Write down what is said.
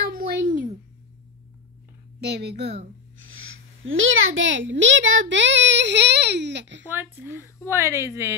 There we go. Mirabel, Mirabel! What? What is it?